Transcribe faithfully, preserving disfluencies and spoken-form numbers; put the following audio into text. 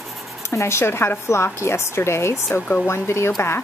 And I showed how to flock yesterday, so go one video back.